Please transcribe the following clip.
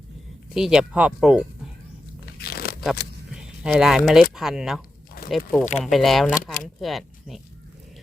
ที่จะเพาะปลูก กับ หลายๆเมล็ดพันธุ์เนาะได้ปลูกลงไปแล้วนะคะเพื่อนนี่